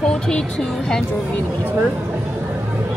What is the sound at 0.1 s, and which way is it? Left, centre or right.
Speech, centre.